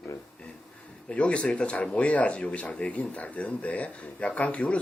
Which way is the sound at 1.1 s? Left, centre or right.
Left.